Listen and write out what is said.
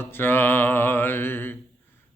চায়।